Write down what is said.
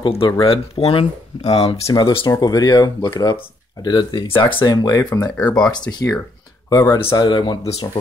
The red Foreman. If you see my other snorkel video, look it up. I did it the exact same way from the airbox to here. However, I decided I wanted the snorkel.